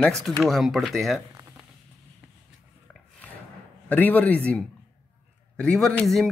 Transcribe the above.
Next जो हम पढ़ते हैं river regime. River regime.